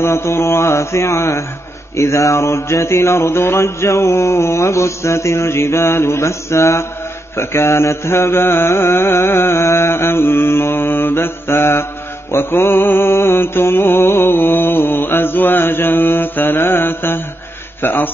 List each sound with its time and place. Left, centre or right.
0.0 s mantra: left
2.0 s mantra: left